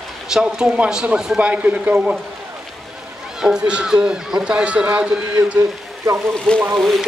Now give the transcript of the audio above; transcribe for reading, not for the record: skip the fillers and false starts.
Zou Tom Mars er nog voorbij kunnen komen? Of is het Matthijs de Ruiter die het kan volhouden?